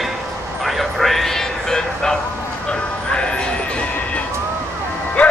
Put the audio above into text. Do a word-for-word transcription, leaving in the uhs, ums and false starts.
Are you brave enough to say?